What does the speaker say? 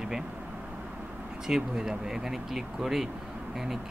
Save হয়ে যাবে। এখানে ক্লিক করেই এখানে।